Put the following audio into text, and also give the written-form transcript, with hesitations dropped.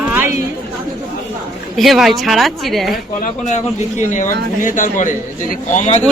এ ভাই ছাড়াচ্ছি রে। কলা কোনো এখন বিক্রি নেই, এবার গুনে তারপরে যদি কম হয়।